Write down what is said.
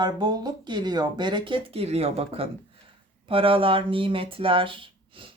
Bolluk geliyor, bereket geliyor bakın. Paralar, nimetler.